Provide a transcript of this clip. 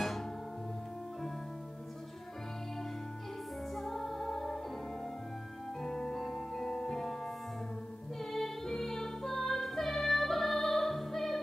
Little dream, it's done. So bid me a fond farewell.